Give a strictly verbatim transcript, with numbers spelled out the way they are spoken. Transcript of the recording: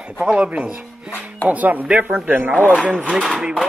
If all of you want something different, then all of you need to be